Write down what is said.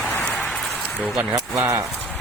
ดูก่อนครับว่า